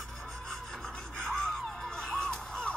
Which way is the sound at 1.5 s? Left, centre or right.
Centre.